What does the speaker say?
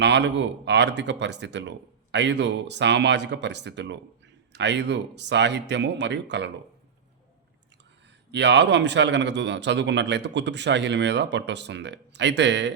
4 ఆర్థిక పరిస్థితులు, 5 సామాజిక పరిస్థితులు, 5 సాహిత్యము మరియు కళలు. ఈ 6 అంశాలు కనుక చదువుకున్నట్లయితే కుతుబ్ షాహీల మీద పట్టొస్తుంది. అయితే